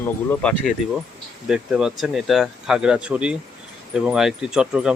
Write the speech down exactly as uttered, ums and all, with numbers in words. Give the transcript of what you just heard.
পণ্যগুলো পাঠিয়ে দিব। দেখতে পাচ্ছেন এটা খাগড়াছড়ি এবং আরেকটি চট্টগ্রাম।